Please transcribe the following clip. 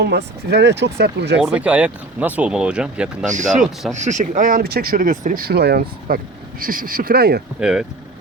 Olmaz. Frene çok sert vuracaksın. Oradaki ayak nasıl olmalı hocam? Yakından bir daha anlatırsan. Şu şekilde ayağını bir çek, şöyle göstereyim. Şu ayağını bak. Şu fren ya. Evet.